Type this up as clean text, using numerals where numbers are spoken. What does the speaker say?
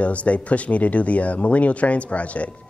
They pushed me to do the Millennial Trains project.